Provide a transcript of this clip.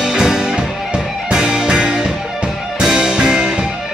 (no speech)